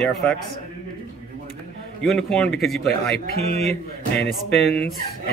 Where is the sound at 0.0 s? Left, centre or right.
Centre.